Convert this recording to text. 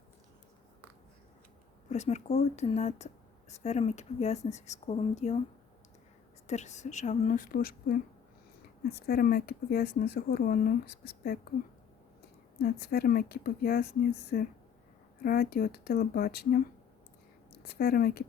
Порозмірковувати над сферами, які пов'язані з військовим ділом, з державною службою, над сферами, які пов'язані з охороною, з безпекою, над сферами, які пов'язані з радіо та телебаченням, над сферами, які